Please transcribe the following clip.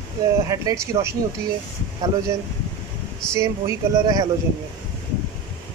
Headlights की रोशनी होती है हैलोजन, सेम वही कलर है हैलोजन में।